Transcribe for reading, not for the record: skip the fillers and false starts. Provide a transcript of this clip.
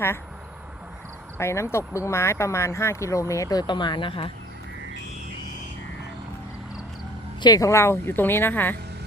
ไปน้ำตกบึงไม้ประมาณ 5 กิโลเมตรโดยประมาณนะคะ เขตของเราอยู่ตรงนี้นะคะ